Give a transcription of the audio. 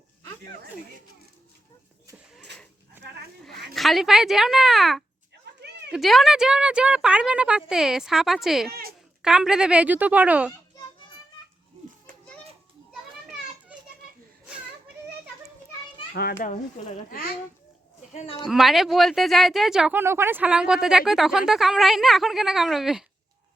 খালি পায়ে যেও না, যেও না, যেও না, যেও না, পারবে না পারতে, সাপ আছে, কামড়ে দেবে, জুতো পরো। হ্যাঁ দাও, চলে গেছে। মানে বলতে চায় যে যখন ওখানে সালাম করতে যায় তখন তো কামড়ায় না, এখন কেন কামড়াবে?